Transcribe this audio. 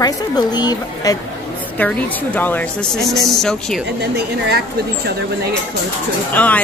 Price, I believe, at $32. This is so cute. And then they interact with each other when they get close to each other. Oh, I